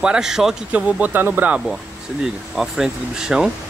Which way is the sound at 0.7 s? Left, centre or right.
Centre.